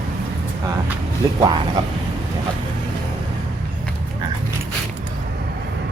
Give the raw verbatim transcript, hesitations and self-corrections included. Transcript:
อ่าลึกกว่านะครับเนี่ยครับ อ่า